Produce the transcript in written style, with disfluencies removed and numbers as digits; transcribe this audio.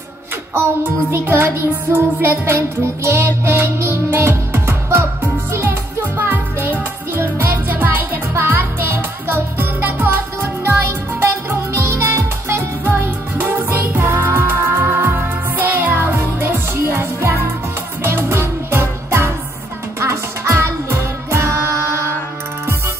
O muzică din suflet pentru prietenii mei. Păpușile deoparte, stilul merge mai departe, căutând acorduri noi pentru mine, pentru voi. Muzica se aude și aș vrea spre un ritm de dans aș alerga.